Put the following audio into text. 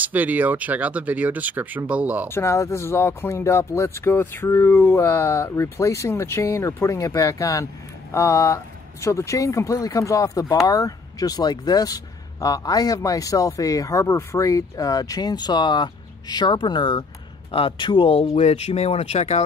Video, check out the video description below. So now that this is all cleaned up, let's go through replacing the chain or putting it back on. So the chain completely comes off the bar, just like this. I have myself a Harbor Freight chainsaw sharpener tool, which you may want to check out.